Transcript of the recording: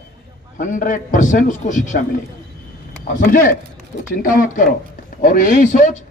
100% उसको शिक्षा मिलेगा। आप समझे? तो चिंता मत करो और यही सोच।